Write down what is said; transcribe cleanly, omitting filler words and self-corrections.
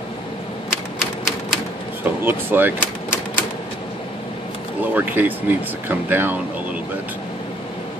So it looks like the lower case needs to come down a little bit.